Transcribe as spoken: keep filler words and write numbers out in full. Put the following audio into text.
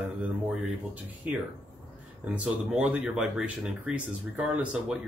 The more you're able to hear. And so the more that your vibration increases, regardless of what your